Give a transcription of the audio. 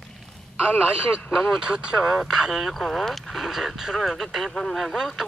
아, 맛이 너무 좋죠. 달고 이제 주로 여기 대봉하고.